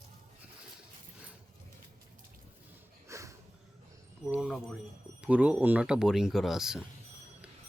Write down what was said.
পুরোনো বোরিং। পুরো ওড়নাটা বোরিং করা আছে।